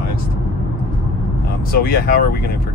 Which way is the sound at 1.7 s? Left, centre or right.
Left.